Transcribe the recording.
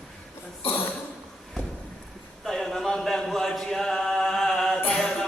Dayanamam ben bu acıya, dayanamam.